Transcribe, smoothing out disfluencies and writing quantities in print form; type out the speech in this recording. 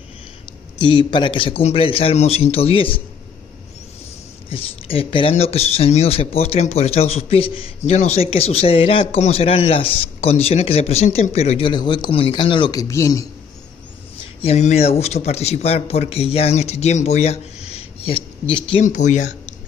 Y para que se cumpla el Salmo 110, esperando que sus enemigos se postren por estar a sus pies. Yo no sé qué sucederá, cómo serán las condiciones que se presenten, pero yo les voy comunicando lo que viene. Y a mí me da gusto participar porque ya en este tiempo ya es tiempo ya.